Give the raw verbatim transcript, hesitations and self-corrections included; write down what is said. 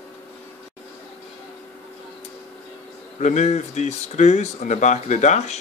Remove the screws on the back of the dash.